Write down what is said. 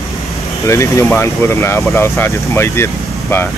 ឥឡូវនេះខ្ញុំបានធ្វើដំណើរមកដល់សាជាថ្មីទៀតបាទ។